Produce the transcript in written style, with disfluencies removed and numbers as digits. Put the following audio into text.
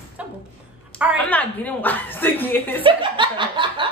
Simple. All right. I'm not getting washed again.